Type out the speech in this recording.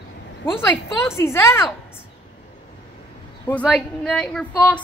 Looks like Foxy's out. Looks like Nightmare Foxy.